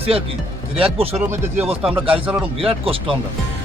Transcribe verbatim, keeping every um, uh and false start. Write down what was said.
আর কি যে এক বছরের মধ্যে যে অবস্থা, আমরা গাড়ি চালানো বিরাট কষ্ট আমরা।